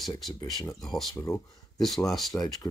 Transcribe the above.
Exhibition at the hospital, this last stage could